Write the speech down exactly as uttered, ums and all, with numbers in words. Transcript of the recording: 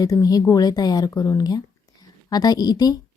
तुम्ही हे गोळे तयार करून घ्या. आता इथे.